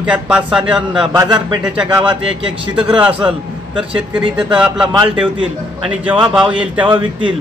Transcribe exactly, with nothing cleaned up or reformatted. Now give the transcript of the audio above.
तालुक्यात पाच सहा बाजारपेठेच्या गावात एक एक शीतगृह असेल तर शेतकरी तिथं आपला माल ठेवतील आणि जेव्हा भाव येईल तेव्हा विकतील.